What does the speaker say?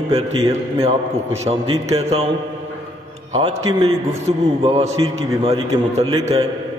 Pathy health में आपको खुशामदीद कहता हूँ। आज की मेरी गुफ्तगू बवासीर की बीमारी के मुतल्लिक है।